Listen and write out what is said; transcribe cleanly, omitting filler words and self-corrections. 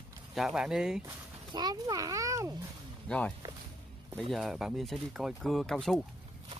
Chào các bạn đi. Chào các bạn. Rồi, bây giờ bạn Bin sẽ đi coi cưa cao su.